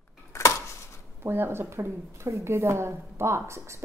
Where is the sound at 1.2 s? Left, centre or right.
Right.